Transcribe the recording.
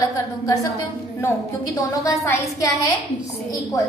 अलग कर दो, कर सकते हो? नो, क्योंकि दोनों का साइज क्या है? इक्वल।